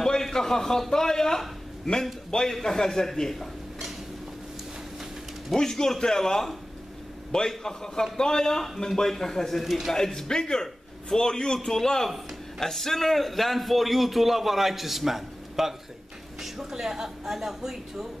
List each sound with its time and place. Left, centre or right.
0.0 s a man's voice: centre
2.5 s speech: centre
5.6 s a man's voice: centre